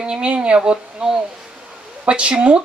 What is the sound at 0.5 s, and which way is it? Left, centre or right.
Speech, centre.